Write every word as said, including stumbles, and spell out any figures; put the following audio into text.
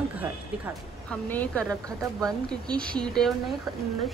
घर दिखाती हूँ। हमने ये कर रखा था बंद क्योंकि शीट है और नहीं।